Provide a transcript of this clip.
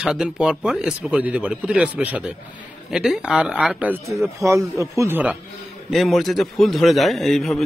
7 দিন পর পর স্প্রে করে দিতে পারি প্রতিটা স্প্রের সাথে। এটাই। আর আরেকটা হচ্ছে যে ফুল ধরা, এই মরিচের যে ফুল ধরে যায় এইভাবে।